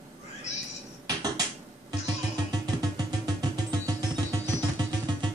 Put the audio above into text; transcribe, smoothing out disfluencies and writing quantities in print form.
(no speech)